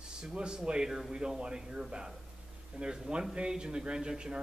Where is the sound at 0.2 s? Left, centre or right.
Centre.